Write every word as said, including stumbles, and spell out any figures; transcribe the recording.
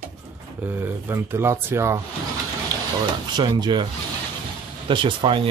Yy, wentylacja, to jak wszędzie. Też jest fajnie.